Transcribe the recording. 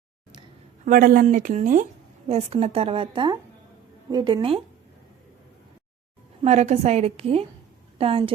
వడలన్నిటిని వేసుకున్న తర్వాత వీటిని మరొక సైడ్కి టర్న్.